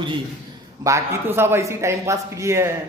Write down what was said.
जी, बाकी तो सब ऐसी टाइम पास के लिए है।